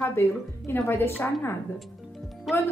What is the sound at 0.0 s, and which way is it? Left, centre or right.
A woman's voice, left.